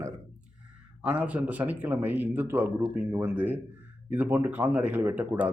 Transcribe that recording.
ஆனால் சென்ற சனிக்கிழமை இந்துத்துவா குரூப் இங்கு வந்து இதுபோன்று கால்நடைகளை வெட்டக்கூடாது.